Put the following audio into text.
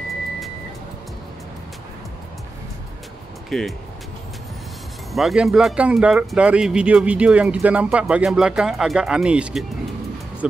Okey. Bahagian belakang dari video-video yang kita nampak, bahagian belakang agak aneh sikit.